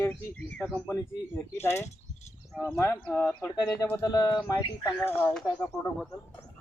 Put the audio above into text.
ची इन्स्टा कंपनीची किट आहे. मॅडम, थोडक्यात याच्याबद्दल माहिती सांगा एका एका प्रोडक्टबद्दल.